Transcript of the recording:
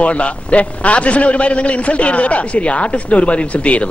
ആർട്ടിസ്റ്റിനെ ഒരുമാതിരി നിങ്ങൾ ഇൻസൾട്ട് ചെയ്യരുത് കേട്ടാ. ശരി, ആർട്ടിസ്റ്റിനെ ഒരുമാതിരി ഇൻസൾട്ട് ചെയ്യരുത്.